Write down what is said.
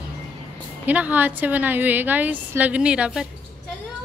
ये ना हाथ से बनाई हुई है गाइस, लग नहीं रहा पर।